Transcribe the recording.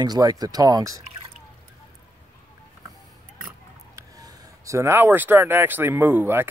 Things like the tongs. So now we're starting to actually move. I